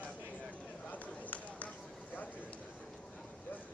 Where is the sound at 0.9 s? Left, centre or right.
Left.